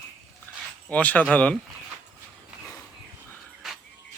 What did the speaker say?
অসাধারণ।